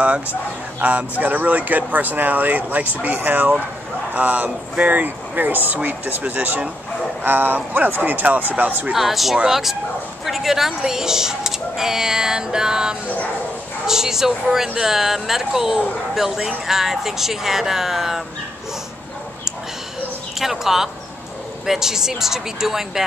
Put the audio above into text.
Dogs. She's got a really good personality, likes to be held, very, very sweet disposition. What else can you tell us about sweet little Flora? She walks pretty good on leash, and she's over in the medical building. I think she had a kennel cough, but she seems to be doing better.